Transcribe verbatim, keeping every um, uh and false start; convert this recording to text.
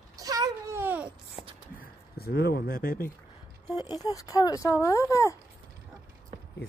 Carrots. There's another one there, baby. There's carrots all over. He's